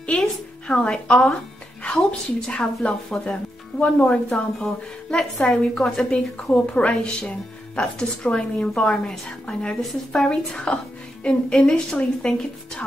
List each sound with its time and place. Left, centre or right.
0.7 s a woman's voice: centre